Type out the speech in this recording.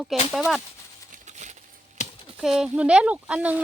แกงไปวัด โอเคหนุนเด้ลูกอันหนึง.